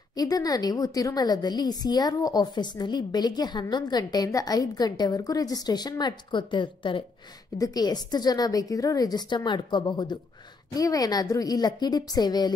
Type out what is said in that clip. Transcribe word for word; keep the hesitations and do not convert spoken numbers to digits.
ಇದನ್ನ ನೀವು ತಿರುಮಲದಲ್ಲಿ C R O ಆಫೀಸ್ನಲ್ಲಿ ಬೆಳಿಗ್ಗೆ ಹನ್ನೊಂದು ಗಂಟೆಯಿಂದ ಐದು ಗಂಟೆವರೆಗೂ ರಿಜಿಸ್ಟ್ರೇಷನ್ ಮಾಡ್ಕೋತಿರ್ತಾರೆ. ಇದಕ್ಕೆ ಎಷ್ಟು ಜನ ಬೇಕಿದ್ರೂ ರಿಜಿಸ್ಟರ್ ಮಾಡ್ಕೋಬಹುದು. ನೀವೇನಾದರೂ ಈ ಲಕ್ಕಿ ಡಿಪ್ ಸೇವೆಯಲ್ಲಿ.